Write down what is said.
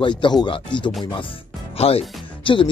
は行った方がいいと思います。はい。ちょっと。